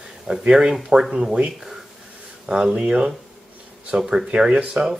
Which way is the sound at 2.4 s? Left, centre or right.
Right.